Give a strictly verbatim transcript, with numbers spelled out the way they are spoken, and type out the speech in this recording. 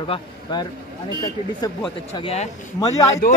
होगा, पर अनएक्सपेक्टेडली सब बहुत अच्छा गया है। मजे आए।